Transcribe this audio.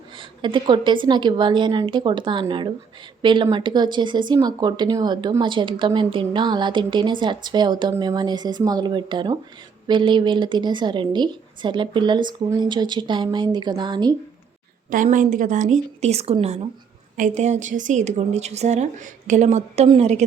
అయితే కొట్టేసి నాకు ఇవ్వాలి అని అంటే కొడతా అన్నాడు. వీళ్ళ మట్టుకు వచ్చేసేసి మాకు కొట్టినవద్దు, మా చేతులతో మేము తింటాం, అలా తింటేనే సాటిస్ఫై అవుతాం మేము అనేసి మొదలుపెట్టారు. వీళ్ళు తినేసారండి. సర్లే పిల్లలు స్కూల్ నుంచి వచ్చి టైం అయింది కదా అని తీసుకున్నాను. అయితే వచ్చేసి ఇదిగోండి చూసారా, గెల మొత్తం నరికి.